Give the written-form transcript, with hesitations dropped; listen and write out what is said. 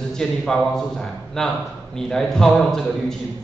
建立发光素材，那你来套用这个滤镜。